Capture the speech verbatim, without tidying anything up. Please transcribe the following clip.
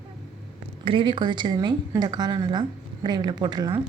Gravy கொதித்ததுமே இந்த காளானெல்லாம் கிரேவியில் போட்டுடலாம்.